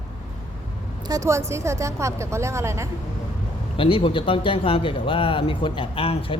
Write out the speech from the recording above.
เธอทวนซิเธอแจ้งความเกี่ยวกับเรื่องอะไรนะ วันนี้ผมจะต้องแจ้งความเกี่ยวกับว่ามีคนแอบอ้างใช้